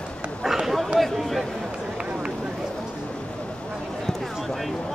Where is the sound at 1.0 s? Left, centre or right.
Centre.